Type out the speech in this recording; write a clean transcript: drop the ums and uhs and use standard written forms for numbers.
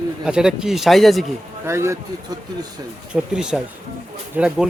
আচ্ছা, এটা কি সাইজ আছে কি? সাইজ হচ্ছে 36 সাইজ। 36 সাইজ। যেটা গোল।